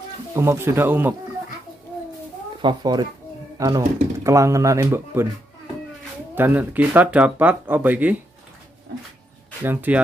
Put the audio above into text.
Umup sudah umup. Favorit anu kelangenan Mbok Bun. Dan kita dapat apa iki? Yang di